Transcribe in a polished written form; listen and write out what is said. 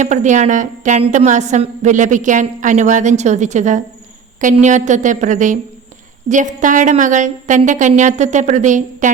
പ്രതിയാണ് 2 മാസം വിലപിക്കാൻ അനുവാദം ചോദിച്ചത്. കന്യാത്വത്തെ പ്രതി. ജെഫ്തായുടെ മകൾ തന്റെ കന്യാത്വത്തെ പ്രതി.